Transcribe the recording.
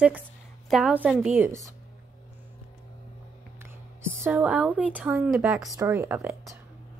6,000 views. So I will be telling the backstory of it.